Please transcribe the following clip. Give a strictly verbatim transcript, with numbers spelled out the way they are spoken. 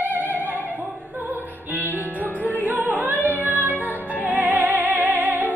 ほんの一曲よありがたけ。